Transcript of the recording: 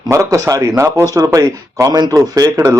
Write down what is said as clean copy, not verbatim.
మరొకసారి నా పోస్టులపై కామెంట్లు ఫేక్డ్.